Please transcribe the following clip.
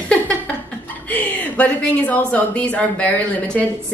But the thing is also, these are very limited.